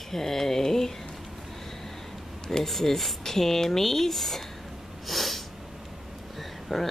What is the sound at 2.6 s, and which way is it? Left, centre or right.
Speech, centre.